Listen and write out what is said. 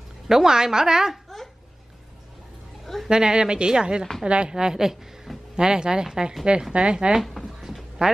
Đúng rồi, mở ra. Đây nè, đây, mẹ chỉ cho, đây đây đây đây. Đây đây đây đây đây đây đây.